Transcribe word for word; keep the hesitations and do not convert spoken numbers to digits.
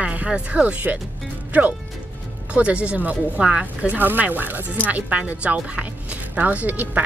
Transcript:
它的特选肉或者是什么五花，可是好像卖完了，只剩下一般的招牌，然后是一百。